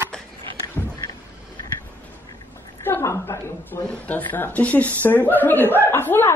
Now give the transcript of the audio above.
Does that. This is so pretty. I feel like.